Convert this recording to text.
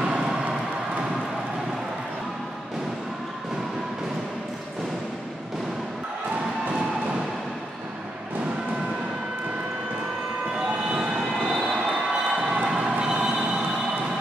(no speech)